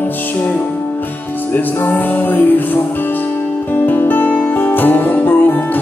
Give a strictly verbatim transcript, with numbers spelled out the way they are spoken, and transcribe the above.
Shelf, 'cause there's no refunds for a broken.